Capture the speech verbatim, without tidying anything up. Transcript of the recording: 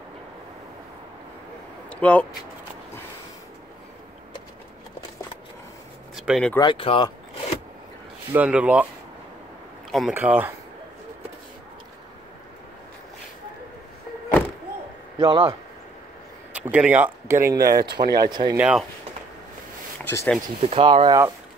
Well, it's been a great car. Learned a lot on the car. Yeah, I know. We're getting up, getting there twenty eighteen now. Just emptied the car out.